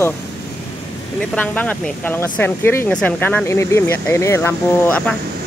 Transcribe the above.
Ini terang banget nih. Kalau ngesen kiri, ngesen kanan ini dim ya. Ini lampu apa?